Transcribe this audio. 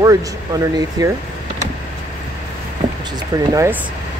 Storage underneath here, which is pretty nice.